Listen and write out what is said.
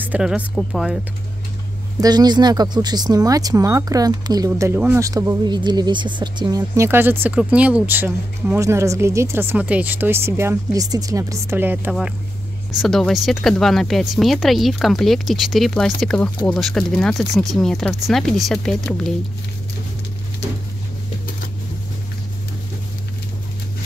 Быстро раскупают. Даже не знаю, как лучше снимать, макро или удаленно, чтобы вы видели весь ассортимент. Мне кажется, крупнее лучше. Можно разглядеть, рассмотреть, что из себя действительно представляет товар. Садовая сетка 2 на 5 метра и в комплекте 4 пластиковых колышка 12 сантиметров. Цена 55 рублей.